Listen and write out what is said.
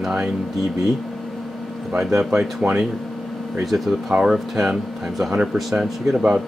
9 dB. Divide that by 20, raise it to the power of 10 times 100%, you get about